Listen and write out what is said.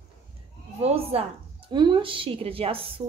Vou usar uma xícara de açúcar.